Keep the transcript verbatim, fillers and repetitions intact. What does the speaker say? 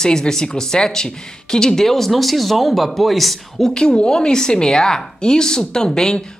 seis, versículo sete, que de Deus não se zomba, pois o que o homem semear, isso também